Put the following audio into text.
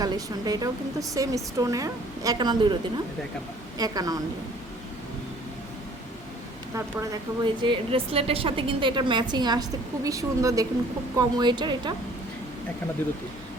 কালেকশনটা, এটাও কিন্তু সেম স্টোনের, 1 আনা 2 রতি না? এটা 1 আনা। 1 আনা অনলি। তারপরে দেখাবো এই যে ব্রেসলেটের সাথে কিন্তু এটা ম্যাচিং আসতে খুবই সুন্দর। দেখুন, খুব কম ওয়েটের এটা। 1 আনা 2 রতি।